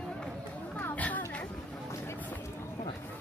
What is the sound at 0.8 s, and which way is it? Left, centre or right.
Chatter, left.